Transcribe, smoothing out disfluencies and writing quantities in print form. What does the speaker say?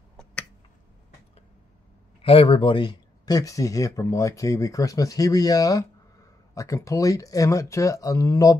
Hey everybody, Pepsi here from My Kiwi Christmas. Here we are, a complete amateur, a novice.